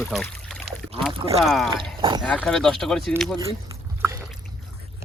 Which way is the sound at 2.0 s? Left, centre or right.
Centre.